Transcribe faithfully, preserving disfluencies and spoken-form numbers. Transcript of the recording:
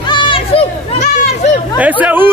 Esse é o